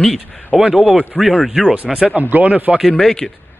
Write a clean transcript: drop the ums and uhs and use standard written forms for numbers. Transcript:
Need. I went over with 300 euros and I said, I'm gonna fucking make it.